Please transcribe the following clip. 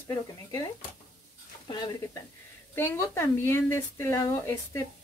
Espero que me quede para ver qué tal. Tengo también de este lado este